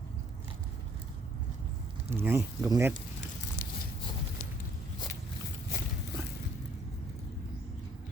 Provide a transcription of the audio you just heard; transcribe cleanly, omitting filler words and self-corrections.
ไงดงแรด